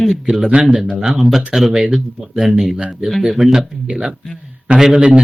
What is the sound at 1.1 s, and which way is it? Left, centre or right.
Speech, centre.